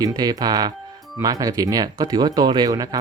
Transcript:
ถินเทพาไม้พันกฐินเนี่ยก็ถือว่าโตเร็วนะครับ